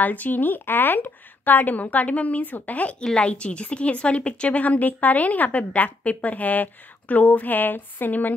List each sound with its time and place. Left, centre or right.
0.0 s a woman's voice: left
3.0 s a woman's voice: centre; by 8.4 s left